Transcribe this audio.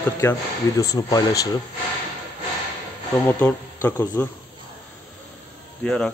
Çıkartırken videosunu paylaşırım. Ve motor takozu. Diğer.